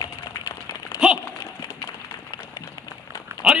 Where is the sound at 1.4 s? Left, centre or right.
Left.